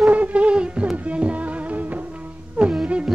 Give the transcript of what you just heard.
दीप जलाए। मेरे।